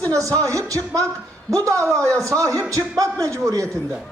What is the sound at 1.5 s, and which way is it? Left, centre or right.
A man's voice, right.